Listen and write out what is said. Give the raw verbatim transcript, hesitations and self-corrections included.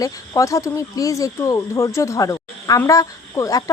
কথা, তুমি প্লিজ একটু ধৈর্য ধরো, আমরা একটা।